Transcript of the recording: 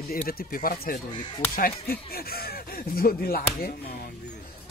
এটা তুই পেপার ছেড়ে দেবো যে কোষায় যদি লাগে।